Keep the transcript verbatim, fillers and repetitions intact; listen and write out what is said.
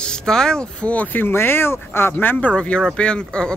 Style for female uh, member of European uh,